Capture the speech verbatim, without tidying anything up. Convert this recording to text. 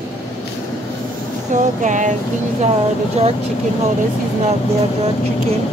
So guys, these are the jerk chicken, how they season up their jerk chicken.